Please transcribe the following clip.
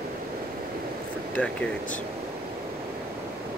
For decades.